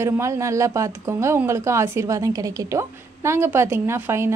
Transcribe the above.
பெருமாள் நல்லா பார்த்துக்கோங்க, உங்களுக்கு ஆசீர்வாதம் கிடைக்கட்டும். நாங்கள் பார்த்தீங்கன்னா ஃபைனல்.